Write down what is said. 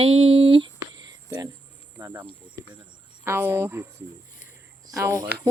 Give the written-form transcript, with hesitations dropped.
เพื่อน หน้าดำปกติได้นะ เอา 24 เอา